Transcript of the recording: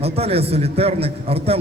Наталія Солітерник, Артем.